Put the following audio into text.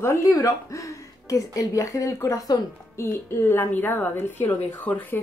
Dos libros, que es El viaje del corazón y La mirada del cielo de Jorge.